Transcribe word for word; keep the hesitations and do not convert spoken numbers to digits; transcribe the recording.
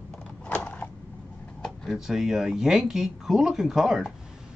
It's a uh, Yankee, cool-looking card.